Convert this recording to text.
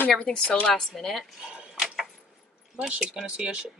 Doing everything so last minute. But she's gonna see your shit.